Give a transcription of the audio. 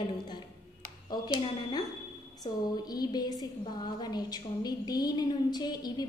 గలుగుతారు. ఓకేనా నాన్న? సో ఈ బేసిక్ బాగా నేర్చుకోండి. దీని నుంచే ఇవి.